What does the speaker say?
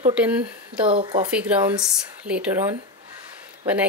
Put in the coffee grounds later on when I